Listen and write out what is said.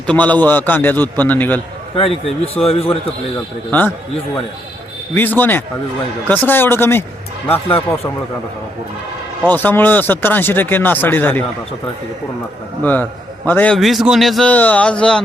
तुम्हाला कांद्याचं उत्पन्न निघल? काय निघतंय? 20 20 गोण्या लय झालं तरी. हा? 20 गोण्या. 20 गोण्या? हा, 20 गोण्या. कसं काय एवढं कमी? नासला पावसामुळे कांदा सगळा पूर्ण. पावसामुळं 70-80% नासाडी झाली. कांदा 17% पूर्ण नासला. बर, मग आता या 20 गोण्याचं आज.